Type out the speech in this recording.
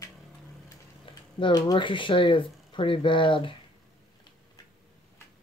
The ricochet is pretty bad.